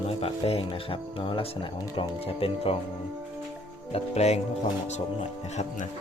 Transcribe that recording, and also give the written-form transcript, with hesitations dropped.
น้อยปะแป้งนะครับเนาะลักษณะของกล่องจะเป็นกล่อง ดัดแปลงเพื่อความเหมาะสมหน่อยนะครับนะ